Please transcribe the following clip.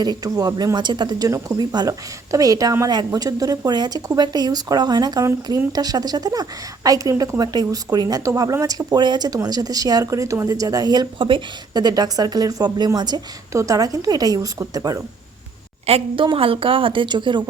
একটু প্রবলেম আছে তাদের জন্য খুবই ভালো। তবে এটা আমার এক বছর ধরে পড়ে আছে, খুব একটা ইউজ করা হয় না, কারণ ক্রিমটার সাথে সাথে না আই ক্রিমটা খুব একটা ইউজ করি না। তো ভাবলাম আজকে পড়ে আছে, তোমাদের সাথে শেয়ার করি, তোমাদের যারা হেল্প হবে, যাদের ডার্ক সার্কেলের প্রবলেম আছে, তো তারা কিন্তু এটা ইউজ করতে পারো। একদম হালকা হাতে চোখের ওপর।